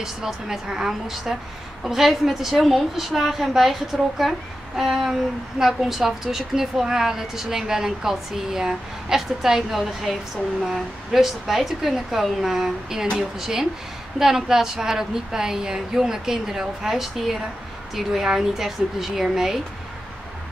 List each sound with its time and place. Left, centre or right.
0.0 s a woman's voice: centre